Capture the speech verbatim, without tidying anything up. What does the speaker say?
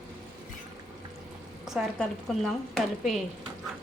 ఒకసారి కలుపుకుందాం. కలిపి.